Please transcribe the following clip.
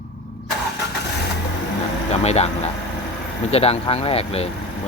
จะไม่ดังละ มันจะดังครั้งแรกเลย